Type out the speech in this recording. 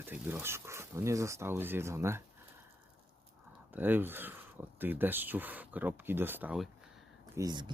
Tych groszków. No nie zostały zjedzone. Te już od tych deszczów kropki dostały. Jakieś.